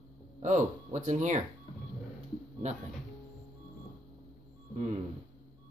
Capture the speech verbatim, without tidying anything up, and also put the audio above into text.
Oh, what's in here? Nothing. Hmm.